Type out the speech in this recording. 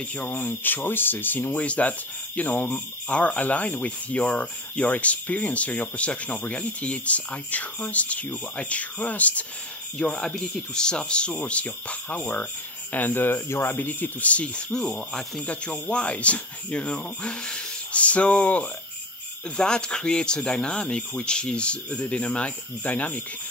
Your own choices in ways that, you know, are aligned with your experience or your perception of reality. It's, I trust you. I trust your ability to self-source your power and your ability to see through. I think that you're wise, you know. So that creates a dynamic, which is the dynamic.